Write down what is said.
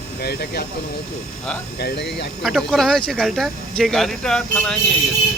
গাড়িটাকে আটকানো হয়েছে? হ্যাঁ। গাড়িটাকে কি আটক করা হয়েছে গাড়িটা, যে গাড়িটা থানায় নিয়ে গেছে।